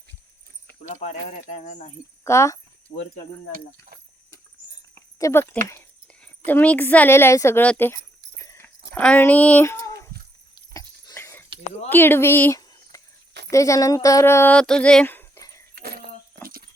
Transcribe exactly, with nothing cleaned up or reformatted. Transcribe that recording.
तुला पाऱ्यावर येता येणार नाही. का? वर चढून जायला. ते बघते. ते मिक्स झालेलं आहे सगळं ते. आणि किडवी, त्याच्यानंतर अं, तुझे.